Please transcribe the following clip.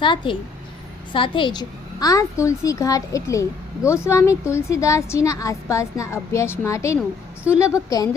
સાથે સાથે જ આ તુલસી ઘાટ એટલે ગોસ્વામી તુલસીદાસજીના આસપાસના અભ્યાસ માટેનું સુલભ કેન્દ્ર.